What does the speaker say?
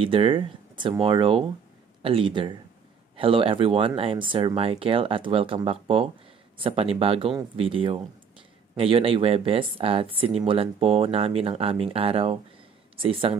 Leader, tomorrow, a leader. Hello everyone, I am Sir Michael at welcome back po sa panibagong video. Ngayon ay Huwebes at sinimulan po namin ang aming araw sa isang